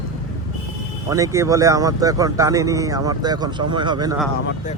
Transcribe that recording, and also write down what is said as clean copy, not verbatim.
অনেকেই বলে আমার তো এখন টানেনি, আমার তো এখন সময় হবে না, আমার তো।